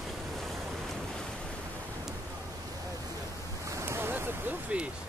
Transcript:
Oh, that's a bluefish.